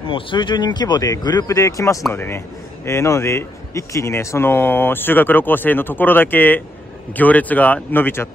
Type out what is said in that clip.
もう数十人規模でグループで来ますのでね、なので一気にね、その修学旅行生のところだけ行列が伸びちゃっ